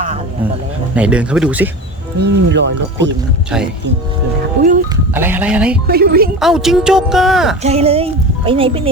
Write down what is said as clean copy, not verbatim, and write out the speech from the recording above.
ไหนเดินเข้าไปดูสิ นี่มีรอยรถปีน ใช่ ปีนปีนอุ้ย อะไรอะไรอะไร วิ่ง เอ้าจิ้งจกอะ ใจเลย ไปไหนไปไหน